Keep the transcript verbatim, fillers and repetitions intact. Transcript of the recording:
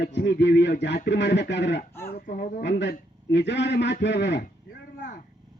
ಲಕ್ಷ್ಮೀ ದೇವಿಯ ಜಾತ್ರೆ ಮಾಡ್ಬೇಕಾದ್ರ ಹೌದಪ್ಪ, ಹೌದು. ಒಂದ ನಿಜವಾದ ಮಾತು ಹೇಳ್ದದ. ಹೇಳ್ರಲ್ಲ.